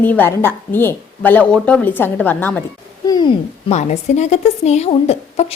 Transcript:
നീ വരണ്ട, നീയേ വല്ല ഓട്ടോ വിളിച്ച് അങ്ങോട്ട് വന്നാ മതി. മനസ്സിനകത്ത് സ്നേഹമുണ്ട്, പക്ഷെ.